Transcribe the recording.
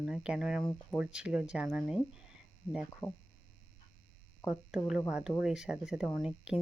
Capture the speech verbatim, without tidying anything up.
না, কেন এরকম করছিল জানা নেই। দেখো কতগুলো বাঁদর, এর সাথে সাথে অনেক।